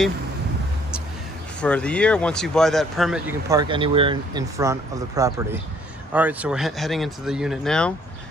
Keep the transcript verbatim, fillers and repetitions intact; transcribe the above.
For the year. Once you buy that permit, you can park anywhere in, in front of the property. All right, so we're he- heading into the unit now.